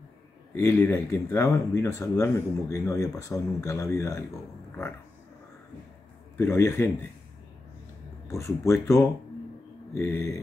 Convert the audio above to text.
Él era el que entraba, vino a saludarme como que no había pasado nunca en la vida algo raro. Pero había gente. Por supuesto,